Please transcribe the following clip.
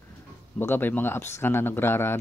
Baga may mga apps ka na nagra-run.